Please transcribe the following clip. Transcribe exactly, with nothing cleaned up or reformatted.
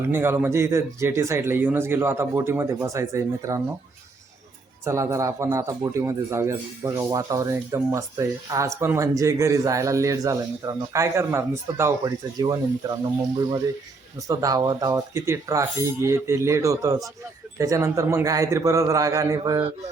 निघालो म्हणजे इथे जेटी साईडला येऊनच गेलो. आता बोटीमध्ये बसायचं आहे मित्रांनो. चला तर आपण आता बोटीमध्ये जाऊया. बघा, वातावरण एकदम मस्त आहे आज पण. म्हणजे घरी जायला लेट झालं मित्रांनो. काय करणार, नुसतं धावपळीचं जीवन आहे मित्रांनो मुंबईमध्ये. नुसतं धावत धावत किती ट्राफिक आहे, ते लेट होतंच. त्याच्यानंतर मग गायत्री परत रागाने.